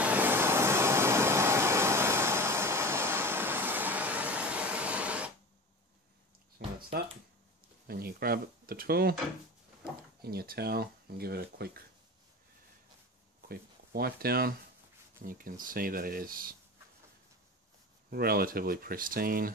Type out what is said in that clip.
So that's that. Then you grab the tool in your towel and give it a quick wipe down. And you can see that it is relatively pristine.